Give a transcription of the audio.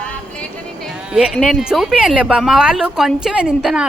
నేను చూపియనులే బా, మా వాళ్ళు కొంచెమే తింటున్నారు.